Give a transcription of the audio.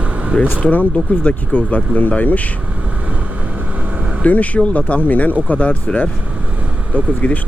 Restoran 9 dakika uzaklığındaymış. Dönüş yolu da tahminen o kadar sürer. 9 gidiş.